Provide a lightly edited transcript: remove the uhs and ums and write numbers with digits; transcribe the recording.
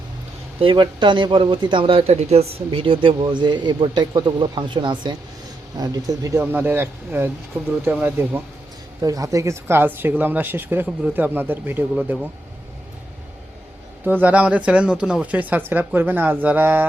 তো এই বোর্ডটা নিয়ে পরবর্তীতে আমরা একটা ডিটেলস ভিডিও দেবো যে এই বোর্ডটায় কতগুলো ফাংশন আছে। ডিটেলস ভিডিও আপনাদের খুব দ্রুত আমরা দেবো। তো হাতে কিছু কাজ, সেগুলো আমরা শেষ করে খুব দ্রুত আপনাদের ভিডিওগুলো দেবো। তো যারা আমাদের চ্যানেল নতুন অবশ্যই সাবস্ক্রাইব করবেন, আর যারা